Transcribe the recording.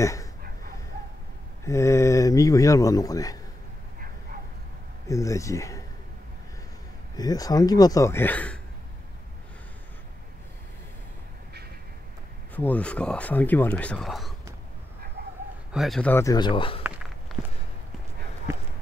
右も左もあるのかね。現在地。3基もあったわけ。そうですか。3基もありましたか。はい、ちょっと上がってみましょう。